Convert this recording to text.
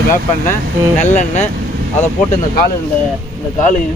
வேப்பெண்ணெய், நல்லெண்ணெய், அதை போட்டு இந்த கால்.